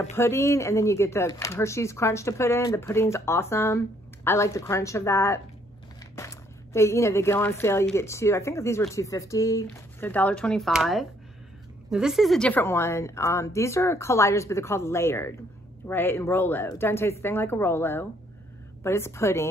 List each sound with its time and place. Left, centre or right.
0.1 s speech: centre